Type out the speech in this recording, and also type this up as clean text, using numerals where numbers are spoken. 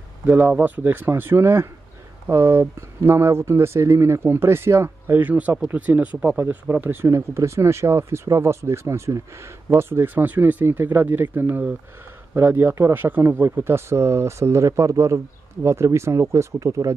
De la vasul de expansiune. N-am mai avut unde să elimine compresia, aici nu s-a putut ține supapa de suprapresiune cu presiune și a fisurat vasul de expansiune. Vasul de expansiune este integrat direct în radiator, așa că nu voi putea să-l repar, doar va trebui să înlocuiesc cu totul.